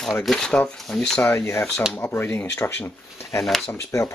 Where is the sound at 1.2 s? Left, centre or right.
Left.